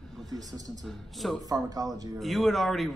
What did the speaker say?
With the assistance of pharmacology. You had already